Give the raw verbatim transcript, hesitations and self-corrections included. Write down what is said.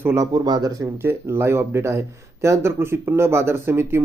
सोलापूर बाजार समितीचे live update आहे. त्यानंतर कृषी उत्पन्न बाजार समिती.